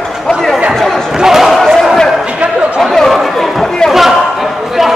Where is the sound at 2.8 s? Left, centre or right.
Centre.